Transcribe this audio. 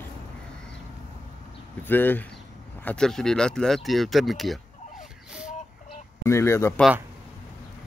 זה, החצר שלי לאט לאט תהיה יותר נקייה. אני ליד הפח.